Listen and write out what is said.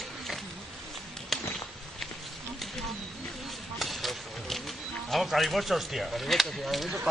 Vamos, calimocho, hostia. Calimocho, sí, calimocho.